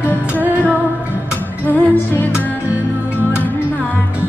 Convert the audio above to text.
끝으로 된 시간은 오랜 날.